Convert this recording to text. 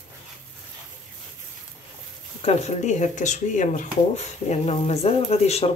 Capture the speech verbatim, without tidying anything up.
وكنخليه هكا شوية مرخوف لأنه مازال غادي يشرب.